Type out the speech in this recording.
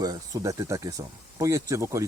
Sudety takie są. Pojedźcie w okolice.